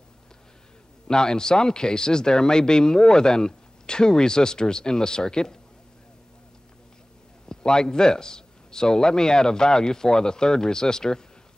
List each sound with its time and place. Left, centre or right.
1.0 s speech: centre
7.4 s a man's voice: centre